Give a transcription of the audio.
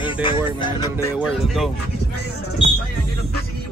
Another day at work, man. Another day at work. Let's go.